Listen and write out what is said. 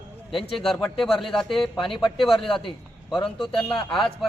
त्यांचे घरपट्टे भरले जाते, पाणीपट्टे भरले जाते, परंतु त्यांना आजपर्यंत.